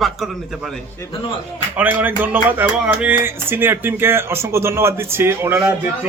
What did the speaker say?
ভাগ করে নিতে পারে। ধন্যবাদ। অনেক অনেক ধন্যবাদ। এবং আমি সিনিয়র টিমকে অসংখ্য ধন্যবাদ দিচ্ছি, ওনারা যে।